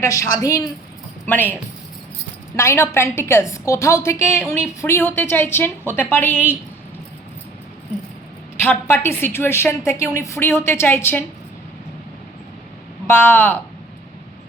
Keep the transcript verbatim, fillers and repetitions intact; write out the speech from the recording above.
একটা স্বাধীন, মানে nine of pentacles, কোথাও থেকে উনি ফ্রি হতে চাইছেন। হতে পারে এই third party situation থেকে উনি ফ্রি হতে চাইছেন বা।